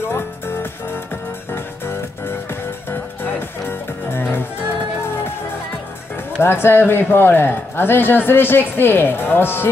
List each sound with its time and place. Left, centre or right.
0.1 s music: left
3.6 s music: left
6.4 s a man's voice: left